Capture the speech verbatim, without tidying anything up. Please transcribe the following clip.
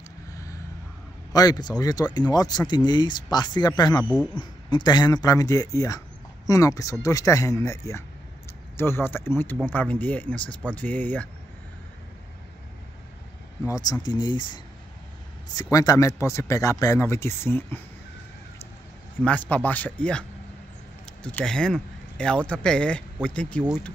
Olha aí, pessoal, hoje eu tô no Alto Santa Inês, Passira, Pernambuco. Um terreno para vender aí, ó. Um não, pessoal, dois terrenos, né? Aí, ó. Dois lotes muito bom para vender, né? Vocês podem ver aí, ó. No Alto Santa Inês. cinquenta metros para você pegar a P E noventa e cinco. E mais para baixo aí, ó, do terreno é a outra P E oitenta e oito.